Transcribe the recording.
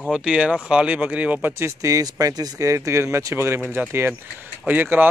होती है ना खाली बकरी, वो 25, 30, 35 के इर्द गिर्द में अच्छी बकरी मिल जाती है। और ये क्रॉस।